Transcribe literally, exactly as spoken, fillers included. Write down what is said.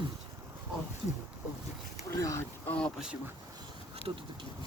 Блядь, а, спасибо. Хто ти такий?